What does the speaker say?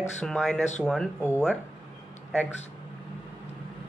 X minus 1 over x.